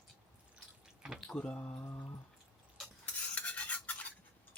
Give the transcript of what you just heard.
먹그라.